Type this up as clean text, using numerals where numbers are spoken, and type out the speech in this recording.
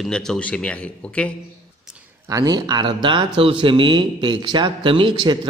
चौसेमी आहे. ओके, आणि अर्धा चौसेमीपेक्षा कमी क्षेत्र.